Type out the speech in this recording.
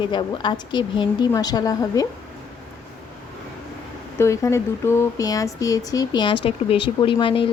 যাব। আজকে ভেন্ডি মশলা হবে। তো এখানে দুটো পেঁয়াজ দিয়েছি, পেঁয়াজটা একটু বেশি পরিমাণেই।